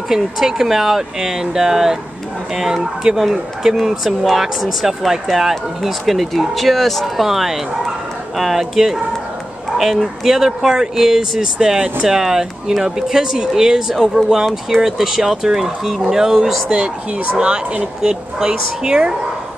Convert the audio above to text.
You can take him out and give him some walks and stuff like that, and he's going to do just fine. And the other part is that you know, because he is overwhelmed here at the shelter and he knows that he's not in a good place here,